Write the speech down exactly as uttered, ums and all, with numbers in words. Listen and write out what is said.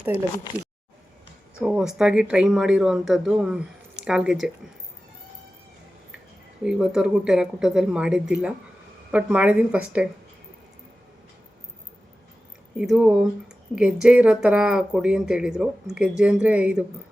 ಇಲ್ಲ. ಸೊ ಹೊಸ್ದಾಗಿ ಟ್ರೈ ಮಾಡಿರುವಂಥದ್ದು ಕಾಲ್ಗೆಜ್ಜೆ. ಇವತ್ತವರೆಗೂ ಟೆರಕೋಟದಲ್ಲಿ ಮಾಡಿದ್ದಿಲ್ಲ, ಬಟ್ ಮಾಡಿದ್ದೀನಿ ಫಸ್ಟ್ ಟೈಮ್. ಇದು ಗೆಜ್ಜೆ ಇರೋ ಥರ ಕೊಡಿ ಅಂತ ಹೇಳಿದರು. ಗೆಜ್ಜೆ ಅಂದರೆ ಇದು.